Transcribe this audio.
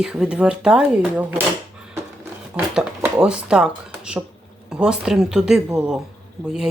Відвертаю його ось так, щоб гострим туди було, бо я